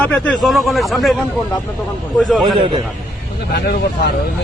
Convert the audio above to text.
জনগণের সামনে। ওই যে।